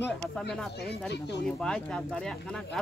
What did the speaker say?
ᱩᱱᱟᱹᱜ ᱦᱟᱥᱟ ᱢᱮᱱᱟᱜᱼᱟ, ᱛᱮᱦᱮᱧ ᱫᱷᱟᱹᱨᱤᱡ ᱛᱮ ᱩᱱᱤ ᱵᱟᱭ ᱪᱟᱥ ᱫᱟᱲᱮᱭᱟᱜ ᱠᱟᱱᱟ᱾